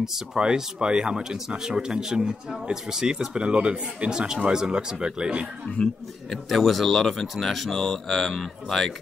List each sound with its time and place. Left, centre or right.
0.0 s speech: centre
6.3 s speech: centre